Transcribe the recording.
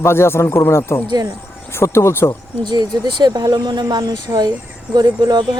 বাজে আচরণ করবে না তো? জি না। সত্যি বলছো? জি, যদি সে ভালো মনে মানুষ হয়, গরিব বলে অবহেলা।